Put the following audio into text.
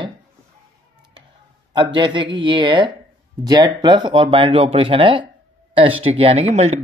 अब जैसे कि ये है जेड प्लस और बाइनरी ऑपरेशन है एस्ट्रिक, यानी कि।